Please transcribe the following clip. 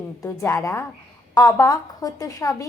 কিন্তু যারা অবাক হতো সবে।